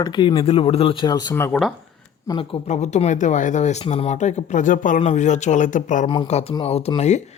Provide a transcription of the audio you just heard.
నిధులు విడుదల చేయాల్సిన కూడా మనకు ప్రభుత్వం అయితే వాయిదా వేసిందనమాట. ఇక ప్రజాపాలన విజయోత్సవాలు అయితే ప్రారంభం అవుతున్నాయి.